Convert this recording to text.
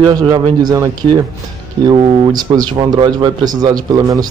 Já vem dizendo aqui que o dispositivo Android vai precisar de pelo menos